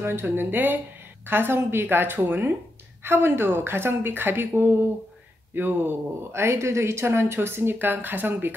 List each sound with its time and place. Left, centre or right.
0.0 s a woman's voice: right
6.4 s speech: right